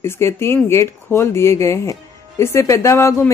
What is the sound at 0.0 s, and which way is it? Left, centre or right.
Speech, left.